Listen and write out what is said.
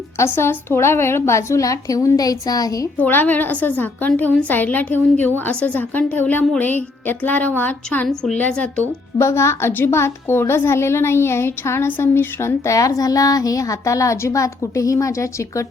असंच थोडा वेळ बाजूला ठेवून द्यायचं आहे. थोडा वेळ असं झाकण ठेवून साईडला ठेवून घेऊ. असं झाकण ठेवल्यामुळे यातला रवा छान फुलल्या जातो. बघा, अजिबात कोरडं झालेलं नाही आहे. छान असं मिश्रण तयार झालं आहे. हाताला अजिबात कुठेही माझ्या चिकट.